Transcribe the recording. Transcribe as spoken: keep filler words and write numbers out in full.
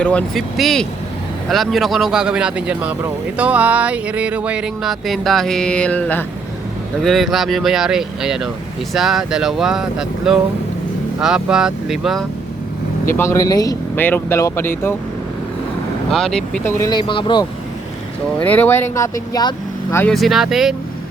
one fifty. Alam nyo na kung anong gagawin natin dyan, mga bro. Ito ay i-rewiring natin dahil ah, nagrereklamo yung may-ari. Ayan o. Isa, dalawa, tatlo, apat, lima. Limang relay. Mayroong dalawa pa dito. Anim, pitong relay, mga bro. So, i-rewiring natin yan. Ayusin natin.